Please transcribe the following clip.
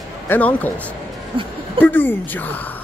And uncles. Badoom-ja.